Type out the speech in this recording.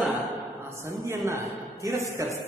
ಆ ಸಂಧಿಯನ್ನ ತಿರಸ್ಕರಿಸ್ತಾರೆ.